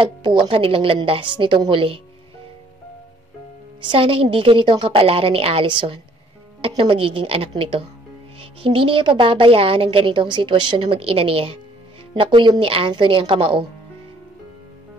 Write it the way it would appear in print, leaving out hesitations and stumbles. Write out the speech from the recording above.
Tagpo ang kanilang landas nitong huli. Sana hindi ganito ang kapalaran ni Allison at na magiging anak nito. Hindi niya pababayaan ang ganitong sitwasyon na mag-ina niya. Nakuyom ni Anthony ang kamao.